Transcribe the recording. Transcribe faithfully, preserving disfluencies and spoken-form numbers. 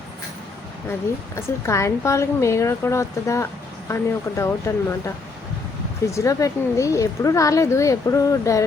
అది అసలు కాయన పాలకి మీగడ కూడా వస్తుందా అని ఒక డౌట్ అనమాట. ఫ్రిడ్జ్లో పెట్టింది ఎప్పుడు రాలేదు, ఎప్పుడు డైరెక్ట్.